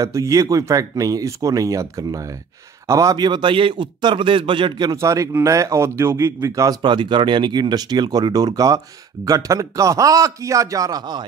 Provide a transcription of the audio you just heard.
तो ये कोई फैक्ट नहीं है, इसको नहीं याद करना है। अब आप ये बताइए, उत्तर प्रदेश बजट के अनुसार एक नए औद्योगिक विकास प्राधिकरण यानी कि इंडस्ट्रियल कॉरिडोर का गठन कहां किया जा रहा है?